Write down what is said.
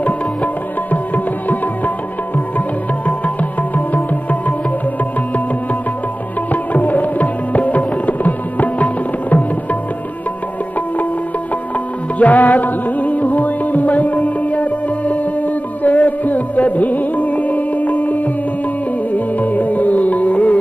जाती हुई मैयत देख के भी।